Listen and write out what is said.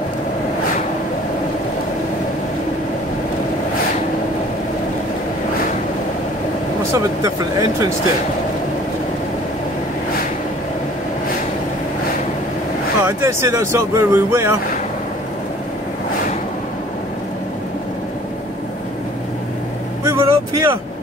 Must have a different entrance to it. Oh, I did say that's not where we were. We were up here.